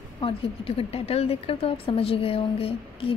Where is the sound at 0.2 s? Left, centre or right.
Left.